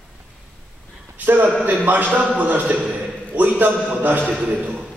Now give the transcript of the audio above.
したがって、増し担保出してくれ、追い担保出してくれと。